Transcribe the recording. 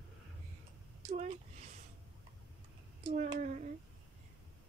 Do I?